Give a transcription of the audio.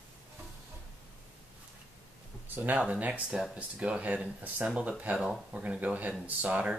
So now the next step is to go ahead and assemble the pedal. We're going to go ahead and solder.